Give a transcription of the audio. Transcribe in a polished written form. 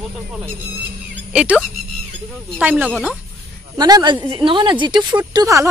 এইটো টাইম ল'ব ন? মানে নহয়, যিটো ফ্ৰুটটো ভাল।